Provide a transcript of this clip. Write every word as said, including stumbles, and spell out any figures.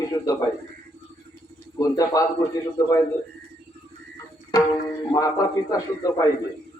शुद्ध पाहिजे. कोणत्या पाच गोष्टी शुद्ध पाहिजे? माता पिता शुद्ध पाहिजे.